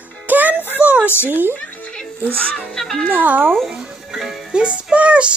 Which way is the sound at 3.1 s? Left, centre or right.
Right.